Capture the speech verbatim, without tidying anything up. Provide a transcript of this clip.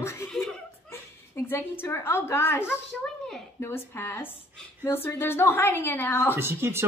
Exeggutor. Oh gosh. Stop showing it. Nosepass. Milcery. There's no hiding it now. Does she keep showing?